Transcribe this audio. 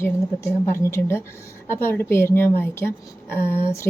ചെയ്യണമെന്ന് പ്രത്യേകം പറഞ്ഞിട്ടുണ്ട്. അപ്പോൾ അവരുടെ പേര് ഞാൻ വായിക്കാം. ശ്രീ.